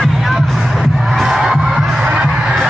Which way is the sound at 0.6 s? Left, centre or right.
Centre.